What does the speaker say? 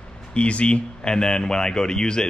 Easy. And then when I go to use it,